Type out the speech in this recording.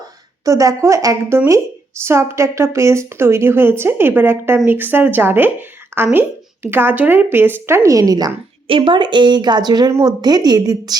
তো দেখো একদমই সফট একটা পেস্ট তৈরি হয়েছে। এবার একটা মিক্সার জারে আমি গাজরের পেস্টটা নিয়ে নিলাম। এবার এই গাজরের মধ্যে দিয়ে দিচ্ছি।